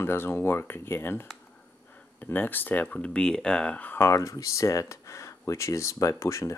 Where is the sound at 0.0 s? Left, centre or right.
Left.